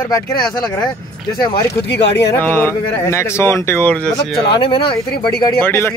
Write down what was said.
बैठ के ना ऐसा लग रहा है जैसे हमारी खुद की गाड़ी है ना, टिगोर वगैरह, नेक्सॉन टिगोर जैसी, मतलब चलाने में ना इतनी बड़ी गाड़ी। बड़ी।